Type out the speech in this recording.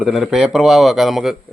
കൊടുത്തിട്ടുണ്ട്. പേപ്പർ ഭാഗമൊക്കെ നമുക്ക്.